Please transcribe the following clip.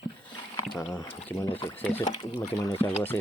Macam mana cara saya.